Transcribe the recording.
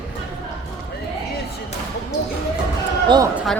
잘.